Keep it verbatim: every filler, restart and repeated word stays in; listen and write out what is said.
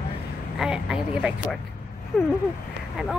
Alright, I gotta get back to work. I'm